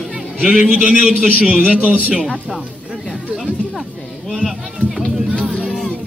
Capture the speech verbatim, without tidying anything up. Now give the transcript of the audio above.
Je vais vous donner autre chose, attention. Attends, regarde. Voilà.